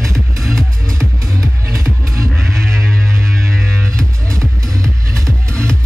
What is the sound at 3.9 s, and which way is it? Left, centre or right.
Music, right.